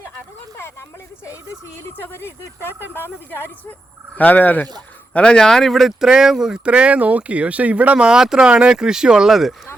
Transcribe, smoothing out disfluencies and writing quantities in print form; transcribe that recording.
അതുകൊണ്ടാ നമ്മളിത് ചെയ്ത് ശീലിച്ചവര് ഇത് ഇട്ടേക്കണ്ടെന്ന് വിചാരിച്ച്. അതെ അതെ. അല്ല, ഞാനിവിടെ ഇത്രയും ഇത്രയും നോക്കി, പക്ഷെ ഇവിടെ മാത്രമാണ് കൃഷി ഉള്ളത്.